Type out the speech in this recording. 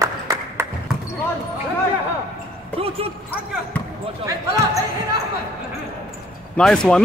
Nice one.